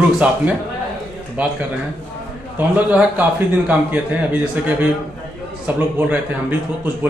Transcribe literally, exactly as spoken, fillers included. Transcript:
के साथ में तो बात कर रहे हैं। तो हम लोग जो है काफ़ी दिन काम किए थे। अभी जैसे कि अभी सब लोग बोल रहे थे, हम भी तो कुछ बोले।